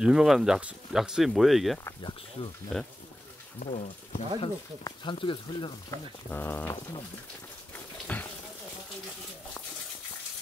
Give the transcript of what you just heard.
유명한 약수이 뭐야 이게? 약수 그냥 예? 뭐 그냥 산속에서 흘러가는 아.